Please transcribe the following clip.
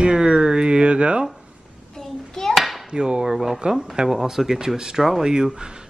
Here you go. Thank you. You're welcome. I will also get you a straw while you